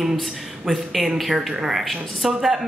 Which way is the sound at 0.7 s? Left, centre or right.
Centre.